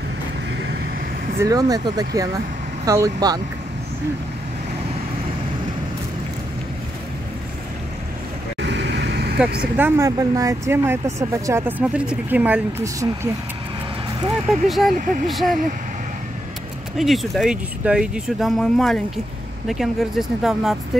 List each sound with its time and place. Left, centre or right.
1.4 s speech: centre
8.5 s vehicle: right
9.8 s speech: centre
14.5 s speech: centre
16.9 s speech: centre